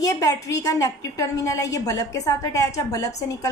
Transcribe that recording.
ये बैटरी का negative terminal है, ये बल्ब के साथ अटैच है, बल्ब से निकल।